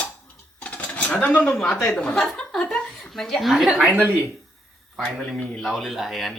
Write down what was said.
हा, थांब, थांब, थांब, आता येतं मला. आता म्हणजे आणि फायनली फायनली मी लावलेला आहे आणि.